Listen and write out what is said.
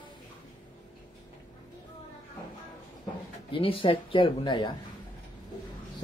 Ini secel Bunda ya.